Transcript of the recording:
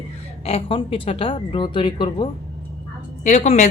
এখন পিঠাটা ডো তৈরি করব। এরকম।